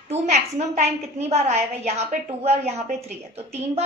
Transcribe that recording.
2 maximum time कितनी बार आया हुआ है, यहाँ पे 2 है और यहाँ पे 3 है, तो 3 बार।